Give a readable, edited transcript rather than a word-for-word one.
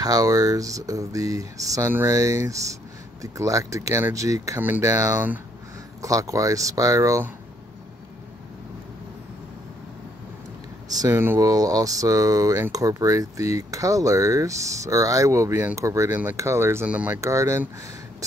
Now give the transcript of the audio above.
Powers of the sun rays, the galactic energy coming down, clockwise spiral. Soon we'll also incorporate the colors, or I will be incorporating the colors into my garden.